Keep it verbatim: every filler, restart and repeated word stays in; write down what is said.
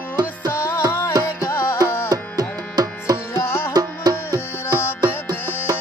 साएगा। सिया हमरा बेबे।